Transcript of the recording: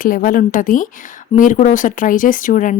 Level ఉంటుంది. మీరు కూడా ఒకసారి ట్రై చేసి చూడండి.